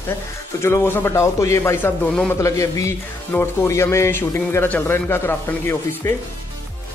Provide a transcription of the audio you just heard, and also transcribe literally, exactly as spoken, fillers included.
है। तो चलो वो सब हटाओ। तो ये भाई साहब दोनों मतलब कि अभी नॉर्थ कोरिया में शूटिंग वगैरह चल रहा है इनका क्राफ्टन के ऑफिस पे।